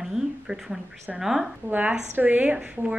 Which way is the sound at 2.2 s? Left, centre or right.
Right.